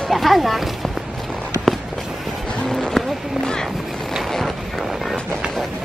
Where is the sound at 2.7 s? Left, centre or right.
Centre.